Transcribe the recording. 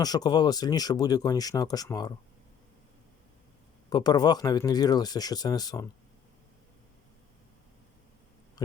Шокувало сильніше будь-якого нічного кошмару. Попервах навіть не вірилося, що це не сон.